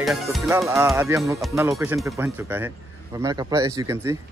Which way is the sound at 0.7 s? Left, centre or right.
Centre.